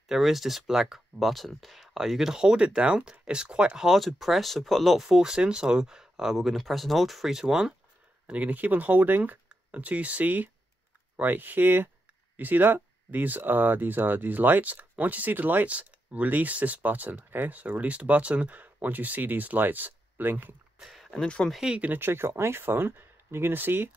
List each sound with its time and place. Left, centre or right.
0.1 s speech: centre
3.7 s speech: centre
8.3 s speech: right
20.8 s a sound: centre
21.1 s speech: centre
21.9 s speech: right